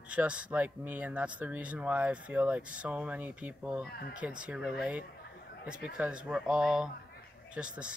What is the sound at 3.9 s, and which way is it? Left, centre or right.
Speech, left.